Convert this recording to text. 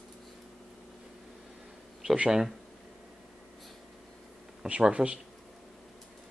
What's up, Cheyenne? Want some breakfast?